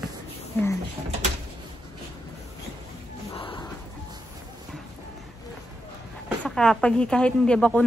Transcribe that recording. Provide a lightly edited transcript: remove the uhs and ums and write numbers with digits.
Yan. At saka, pag kahit hindi ba ako